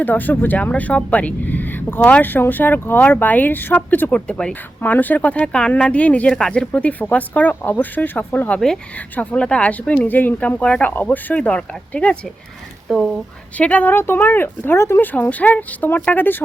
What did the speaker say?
দশভুজা, আমরা সব পারি, ঘর সংসার ঘর বাইর সব কিছু করতে পারি। মানুষের কথায় কান না দিয়ে নিজের কাজের প্রতি ফোকাস করো, অবশ্যই সফল হবে, সফলতা আসবে। নিজের ইনকাম করাটা অবশ্যই দরকার, ঠিক আছে? তো সেটা ধরো তোমার, ধরো তুমি সংসার তোমার টাকা দিয়ে।